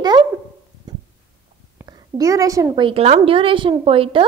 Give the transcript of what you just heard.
Duration போய்க்கலாம். Duration போயிட்டு